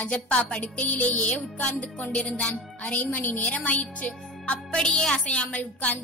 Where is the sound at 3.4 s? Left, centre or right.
Left.